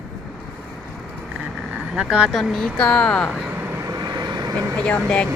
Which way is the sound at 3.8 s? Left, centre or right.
Right.